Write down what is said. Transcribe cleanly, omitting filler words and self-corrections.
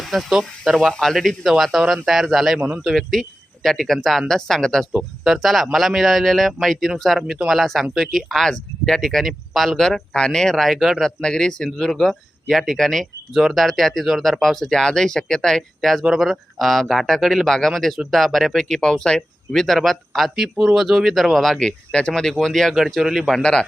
नसतो, तर ऑलरेडी तिथं वातावरण तयार झालं आहे म्हणून तो व्यक्ती त्या ठिकाणचा अंदाज सांगत असतो. तर चला, मला मिळालेल्या माहितीनुसार मी तुम्हाला सांगतोय की आज त्या ठिकाणी पालघर, ठाणे, रायगड, रत्नागिरी, सिंधुदुर्ग या ठिकाणी जोरदार ते अतिजोरदार पावसाची आजही शक्यता आहे. त्याचबरोबर घाटाकडील भागामध्ये सुद्धा बऱ्यापैकी पाऊस आहे. विदर्भात अतिपूर्व जो विदर्भ भाग आहे त्याच्यामध्ये गोंदिया, गडचिरोली, भंडारा.